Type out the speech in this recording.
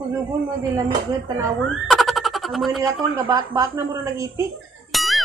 Kuzugon mo di lamig gud tanawon. Ang mga nilakon gabaak-baak na mura nag-itik.